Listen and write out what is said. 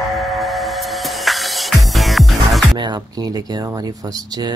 आज मैं आपके लिए लेके आया हूँ हमारी फर्स्ट।